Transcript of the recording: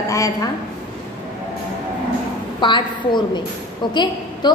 बताया था पार्ट 4 में। ओके, तो।